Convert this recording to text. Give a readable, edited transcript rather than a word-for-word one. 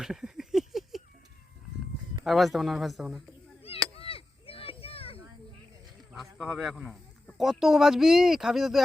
আর ভাজতে হবে না, আর ভাজতে হবে না। ভাজতে হবে এখনো। কত ভাজবি? খাবি তো।